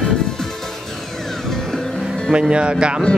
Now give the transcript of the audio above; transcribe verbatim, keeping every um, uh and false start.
Mình cắm.